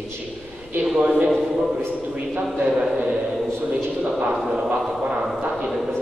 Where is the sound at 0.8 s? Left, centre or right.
Centre.